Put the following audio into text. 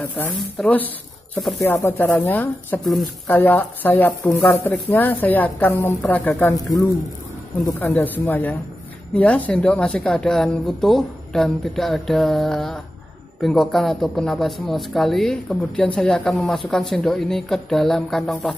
Terus seperti apa caranya? Sebelum kayak saya bongkar triknya, saya akan memperagakan dulu untuk Anda semua ya. Ini ya, sendok masih keadaan utuh dan tidak ada bengkokan ataupun apa semua sekali. Kemudian saya akan memasukkan sendok ini ke dalam kantong plastik.